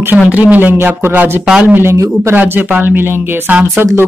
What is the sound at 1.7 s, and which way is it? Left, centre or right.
Speech, right.